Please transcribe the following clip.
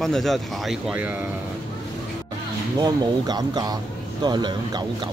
啊，真係太貴啦！延安冇減價，都係299。